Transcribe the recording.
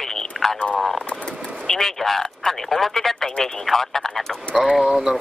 りイメージはかなり表だったイメージに変わったかなと。ああ、なる。